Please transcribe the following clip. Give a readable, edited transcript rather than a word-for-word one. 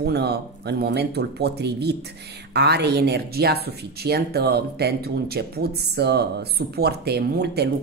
Bună în momentul potrivit, are energia suficientă pentru început să suporte multe lucruri.